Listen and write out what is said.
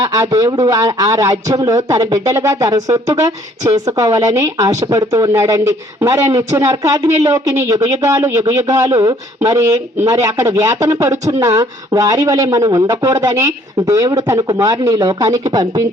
ఆ దేవుడు ఆ రాజ్యంలో తన బిడ్డలుగా తన సొత్తుగా చేసుకోవాలని ఆశపడుతూ ఉన్నాడండి. మరి ఆ నిత్య నరకాగ్నిలోకి యుగయుగాలు యుగయుగాలు మరి అక్కడ వేతన పడుచున్న వారి వలె మనం ఉండకూడదని దేవుడు తన కుమారుని లోకానికి పంపించాడు.